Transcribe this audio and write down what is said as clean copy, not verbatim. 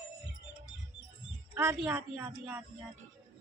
आदि आदि आदि आदि आदि।